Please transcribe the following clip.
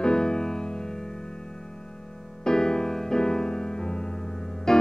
(no speech)